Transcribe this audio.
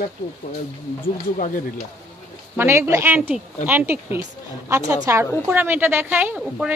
যুগ যুগ আগের এগুলা, মানে এগুলো অ্যান্টিক পিস। আচ্ছা আচ্ছা, আর উপরে আমি এটা দেখাই, উপরে।